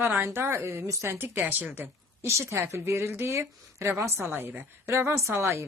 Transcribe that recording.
Ayında müstəntiq dəyişildi. İşi təhvil verildi Rəvan Salayevə. Rəvan Salayev.